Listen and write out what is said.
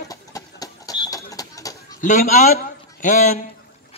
Lim out and